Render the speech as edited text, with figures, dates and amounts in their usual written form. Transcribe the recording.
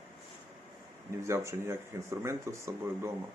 Не взявши ніяких інструментів з собою вдома.